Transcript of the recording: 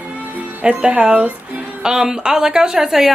At the house. Like I was trying to tell you,